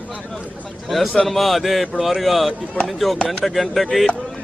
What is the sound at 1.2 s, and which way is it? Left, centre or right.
A man's voice, centre.